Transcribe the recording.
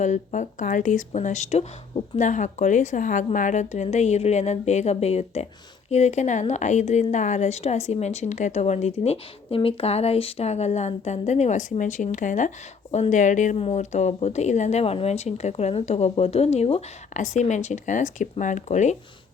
ಸ್ವಲ್ಪ 1/4 ಟೀ ಸ್ಪೂನಷ್ಟು ಉಪ್ಪನ್ನ ಹಾಕ್ಕೊಳ್ಳಿ. ಸೊ ಹಾಗೆ ಮಾಡೋದ್ರಿಂದ ಈರುಳ್ಳಿ ಅನ್ನೋದು ಬೇಗ ಬೇಯುತ್ತೆ. ಇದಕ್ಕೆ ನಾನು 5ರಿಂದ 6ರಷ್ಟು ಹಸಿಮೆಣ್ಸಿನ್ಕಾಯಿ ತೊಗೊಂಡಿದ್ದೀನಿ. ನಿಮಗೆ ಖಾರ ಇಷ್ಟ ಆಗಲ್ಲ ಅಂತಂದರೆ ನೀವು ಹಸಿಮೆಣ್ಸಿನ್ಕಾಯಿನ ಒಂದು 2 3 ತೊಗೋಬೋದು, ಇಲ್ಲಾಂದರೆ ಒಣಮೆಣ್ಸಿನ್ಕಾಯಿ ಕೂಡ ತೊಗೋಬೋದು. ನೀವು ಹಸಿಮೆಣ್ಸಿನ್ಕಾಯಿನ ಸ್ಕಿಪ್ ಮಾಡ್ಕೊಳ್ಳಿ.